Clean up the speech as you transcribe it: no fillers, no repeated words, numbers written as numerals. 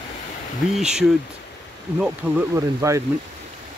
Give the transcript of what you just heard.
We should not pollute our environment.